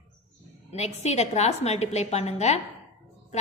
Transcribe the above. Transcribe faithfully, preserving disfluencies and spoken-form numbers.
Next இதை cross multiply பண்ணுங்க.